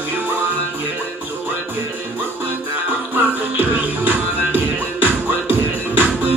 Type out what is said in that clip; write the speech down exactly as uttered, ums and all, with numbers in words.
You wanna get into it, get into it now. If you wanna get into it, get into it.